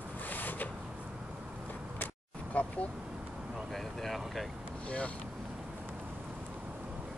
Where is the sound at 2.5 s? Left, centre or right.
Left.